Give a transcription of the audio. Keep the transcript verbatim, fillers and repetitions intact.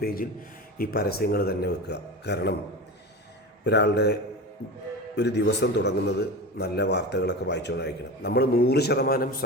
പേജിൽ ഈ പരസ്യങ്ങൾ തന്നെ വെക്കുക. കാരണം ഒരാളുടെ ഒരു ദിവസം തുടങ്ങുന്നത് നല്ല വാർത്തകളൊക്കെ വായിച്ചുകൊണ്ടായിരിക്കണം. നമ്മൾ നൂറ് ശതമാനം.